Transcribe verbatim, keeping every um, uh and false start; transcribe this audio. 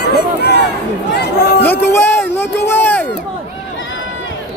Look away! Look away!